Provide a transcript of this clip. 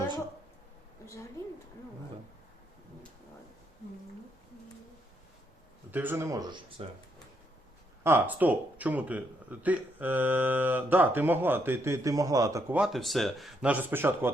Взагалі, ну ладно. Ладно. Ти вже не можеш, все. А, стоп! Чому ти? Да, ти могла атакувати, все. Нас же спочатку.